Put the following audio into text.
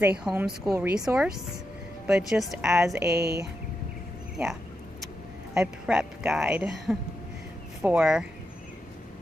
A homeschool resource, but just as a prep guide for.